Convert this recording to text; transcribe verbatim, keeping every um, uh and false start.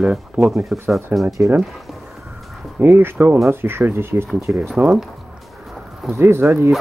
Плотной фиксации на теле. И что у нас еще здесь есть интересного? Здесь сзади есть.